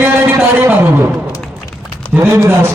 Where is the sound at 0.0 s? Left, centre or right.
Right.